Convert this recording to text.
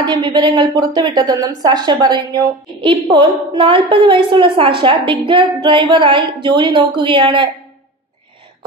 ആദ്യം വിവരങ്ങൾ പുറത്തുവിട്ടതെന്നും സാഷ പറഞ്ഞു. ഇപ്പോൾ 40 വയസ്സുള്ള സാഷ ഡിഗ്ഗർ ഡ്രൈവറായി ജോലി നോക്കുകയാണ്.